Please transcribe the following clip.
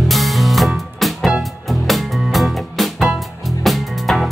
(no speech)